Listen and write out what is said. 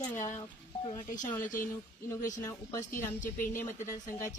ह्या प्रोटेक्शन हॉलाच्या इनोग्रेशनाक उपस्थित आमचे पेडणे मतदारसंघाचे.